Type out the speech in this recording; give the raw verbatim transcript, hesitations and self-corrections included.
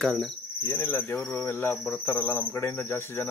ಕಾರಣ? ಏನಿಲ್ಲ, ದೇವರು ಎಲ್ಲ ಬರ್ತಾರಲ್ಲ, ನಮ್ಮ ಕಡೆಯಿಂದ ಜಾಸ್ತಿ ಜನ.